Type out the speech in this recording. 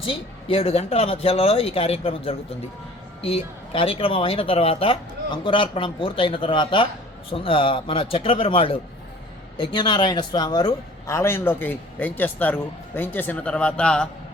7 గంటల మధ్యలో ఈ కార్యక్రమం జరుగుతుంది. ఈ కార్యక్రమం అయిన తర్వాత, అంకురార్పణం పూర్తయిన తర్వాత మన చక్రపెరుమాళ్ళు యజ్ఞనారాయణ స్వామి వారు ఆలయంలోకి వేంచేస్తారు. వేంచేసిన తర్వాత